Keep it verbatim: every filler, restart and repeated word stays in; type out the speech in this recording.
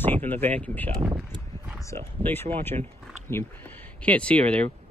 Even the vacuum shop. So thanks for watching. You can't see over there.